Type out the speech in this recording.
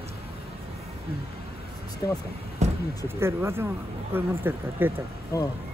知ってますか？知ってる。私もこれ持ってるから、携帯。ああ。